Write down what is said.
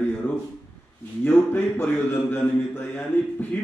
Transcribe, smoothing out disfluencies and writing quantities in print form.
एउटै प्रयोजनका निमित्त यानि।